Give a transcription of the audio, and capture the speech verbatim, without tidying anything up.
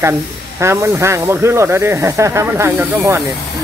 กันหามันห่างมาขึ้นรถนะดิ หามันห่างกันก็พอนนี่